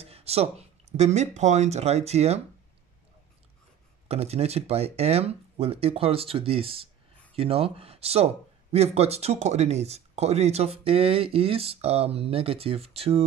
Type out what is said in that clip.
So the midpoint right here, I'm going to denote it by M, will equals to this, you know. So we have got two coordinates. Coordinate of A is negative 2.